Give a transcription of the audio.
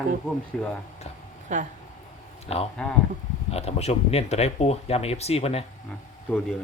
คือความเชื่อ ครับ ค่ะ เอา ถ้า เอาท่านผู้ชมเน้นตัวใดปูย้ำให้ FC เพิ่นนะ ตัวเดียว